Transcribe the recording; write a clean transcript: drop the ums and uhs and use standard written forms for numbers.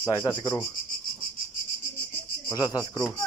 Daj, sad si kruv. Pošta sad kruv?